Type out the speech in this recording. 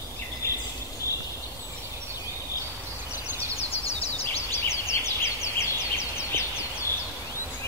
(no speech)